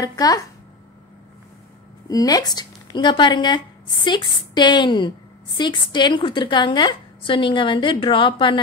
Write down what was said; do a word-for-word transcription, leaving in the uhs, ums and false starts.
இருக்கா? நெக்ஸ்ட் இங்க பாருங்க, six ten six ten கொடுத்துருக்காங்க. ஸோ நீங்க வந்து ட்ரா பண்ண.